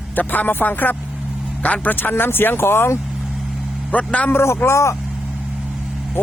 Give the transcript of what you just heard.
จะพามาฟังครับ การประชันน้ำเสียงของ รถดำรถหกล้อ